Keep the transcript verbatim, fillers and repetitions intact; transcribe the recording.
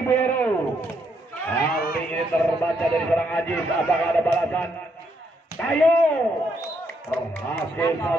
Libero. Kali ini terbaca dari seorang Ajis, apakah ada balasan? Tayo berhasil.